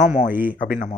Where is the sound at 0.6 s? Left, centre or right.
Left.